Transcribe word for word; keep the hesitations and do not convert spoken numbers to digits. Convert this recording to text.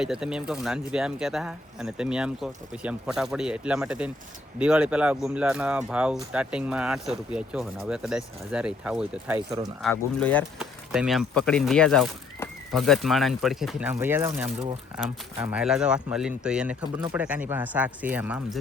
તો તમે એમ કહો કે નાનજીભાઈ આમ કહેતા હા અને તમે આમ કહો તો પછી આમ ખોટા પડીએ. એટલા માટે થઈને દિવાળી પહેલાં ગુમલાના ભાવ સ્ટાર્ટિંગમાં આઠસો રૂપિયા છો ને હવે કદાચ હજારે થવો હોય તો થાય ખરો ને. આ ગુમલો યાર તમે આમ પકડીને વયા જાઓ, ભગત માણાની પડખેથી આમ વયા જાઓ ને, આમ જુઓ, આમ આમ હાયલા જાઓ હાથમાં લઈને, તો એને ખબર ન પડે કે આની પાસે શાક છે. આમ આમ.